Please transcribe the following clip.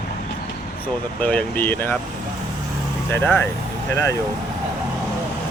โซ่สเตอร์ยังดีนะครับ ยังใช้ได้ยังใช้ได้อยู่